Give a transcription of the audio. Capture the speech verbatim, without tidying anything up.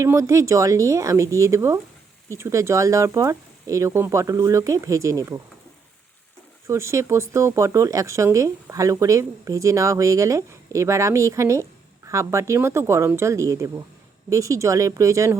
এর মধ্যে জল নিয়ে আমি দিয়ে দেব। কিছুটা জল দেওয়ার পর এরকম পটলগুলোকে ভেজে নেব। সর্ষে, পোস্ত ও পটল একসঙ্গে ভালো করে ভেজে নেওয়া হয়ে গেলে এবার আমি এখানে হাফ বাটির মতো গরম জল দিয়ে দেব। বেশি জলের প্রয়োজন।